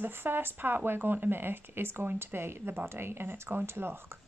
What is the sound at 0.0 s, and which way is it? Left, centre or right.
Speech, right.